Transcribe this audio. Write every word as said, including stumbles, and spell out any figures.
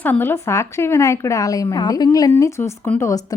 అందులో సాక్షి వినాయకుడి ఆలయం అండి. షాపింగ్లన్నీ చూసుకుంటూ వస్తున్నాం.